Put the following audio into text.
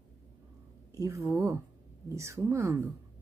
E vou esfumando.